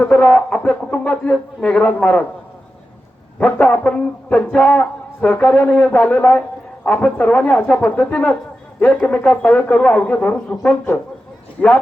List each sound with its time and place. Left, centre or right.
0.0 s music: centre
3.3 s music: centre
8.9 s speech: centre
10.5 s music: centre